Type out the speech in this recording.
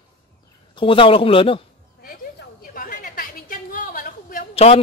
Không có rau nó không lớn đâu. Thế chứ chị bảo hay là tại mình chăn ngô mà nó không béo. Cho ăn.